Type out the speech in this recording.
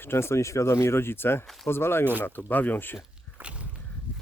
Często nieświadomi rodzice pozwalają na to, bawią się.